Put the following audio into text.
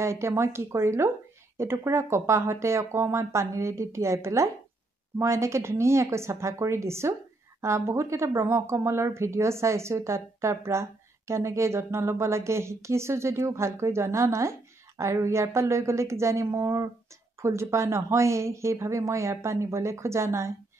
এতিয়া মই কি কৰিলোঁ, এটুকুৰা কপাহতে অকণমান পানীৰেদি তিয়াই পেলাই মই এনেকৈ ধুনীয়াকৈ চাফা কৰি দিছোঁ। বহুতকেইটা ব্ৰহ্মকমলৰ ভিডিঅ' চাইছোঁ, তাৰ পৰা কেনেকৈ যত্ন ল'ব লাগে শিকিছোঁ যদিও ভালকৈ জনা নাই। আৰু ইয়াৰ পৰা লৈ গ'লে কিজানি মোৰ ফুলজোপা নহয়েই, সেইবাবে মই ইয়াৰ পৰা নিবলৈ খোজা নাই।